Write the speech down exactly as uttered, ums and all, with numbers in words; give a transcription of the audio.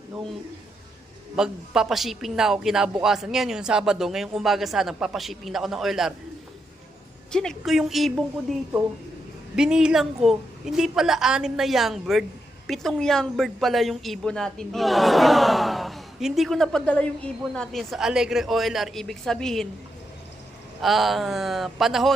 Nung magpapashipping na ako kinabukasan. Ngayon yung Sabado, ngayong umaga sana, magpapashipping na ako ng O L R. Chinek ko yung ibon ko dito. Binilang ko, hindi pala anim na young bird, pitong young bird pala yung ibon natin dito. Hindi ko napadala yung ibon natin sa Alegre O L R. Ibig sabihin, ah, panahon.